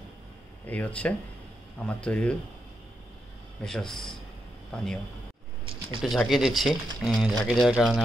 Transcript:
এই হচ্ছে আমার তৈরি ভেষজ পানীয়। একটু ঝাঁকিয়ে দিচ্ছি, ঝাঁকিয়ে দেওয়ার কারণে।